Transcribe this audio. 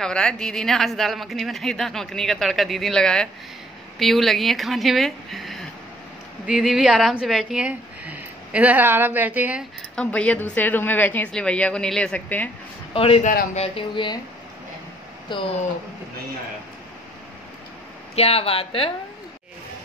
खबर है दीदी ने आज दाल मखनी बनाई, दाल मखनी का तड़का दीदी ने लगाया। पीहू लगी है खाने में, दीदी भी आराम से बैठी हैं, इधर आराम बैठे हैं, हम भैया दूसरे रूम में बैठे हैं इसलिए भैया को नहीं ले सकते हैं, और इधर हम बैठे हुए हैं। तो नहीं आया, क्या बात है।